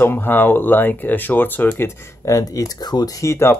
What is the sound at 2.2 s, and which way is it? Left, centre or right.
Speech, left.